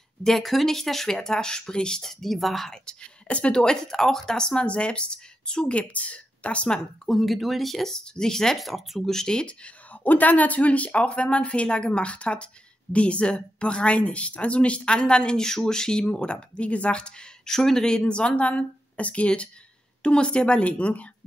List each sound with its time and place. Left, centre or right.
0.2 s speech: centre
2.0 s speech: centre
2.7 s a woman's voice: centre
3.3 s speech: left
3.6 s speech: centre
4.6 s a woman's voice: left
7.1 s speech: centre
8.5 s speech: centre
9.1 s speech: centre
10.0 s a woman's voice: left
17.5 s a woman's voice: centre; by 21.1 s left